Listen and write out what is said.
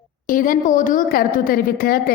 இதன்போது கருத்து தெரிவித்த